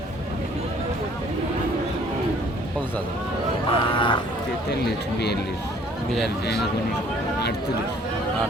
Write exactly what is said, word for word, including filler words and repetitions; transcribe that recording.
কত চাচা? তেতাল্লিশ, বিয়াল্লিশ। বিয়াল্লিশ। আটত্রিশ।